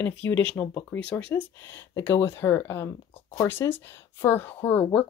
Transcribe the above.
And a few additional book resources that go with her courses. For her work.